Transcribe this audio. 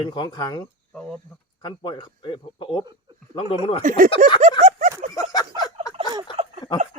เป็นของขลัง พระอบ คันปล่อยเอ้ยพระอบลองดมมันหน่อย